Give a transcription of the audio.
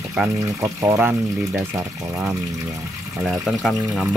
Bukan kotoran di dasar kolam ya. Kelihatan kan ngambang.